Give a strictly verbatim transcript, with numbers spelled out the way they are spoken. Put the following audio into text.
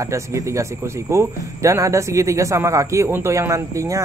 Ada segitiga siku-siku dan ada segitiga sama kaki untuk yang nantinya.